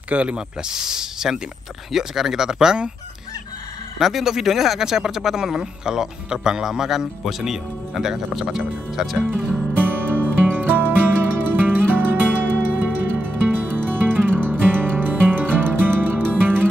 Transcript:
Ke 15 cm. Yuk sekarang kita terbang. Nanti untuk videonya akan saya percepat teman-teman. Kalau terbang lama kan bosen ya. Nanti akan saya percepat saja.